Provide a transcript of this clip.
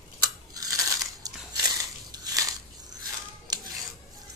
(no speech)